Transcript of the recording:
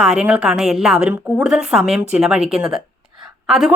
കാര്യങ്ങൾക്കാണ് എല്ലാവരും കൂടുതൽ സമയം ചിലവഴിക്കുന്നത്. അതുകൊണ്ട്.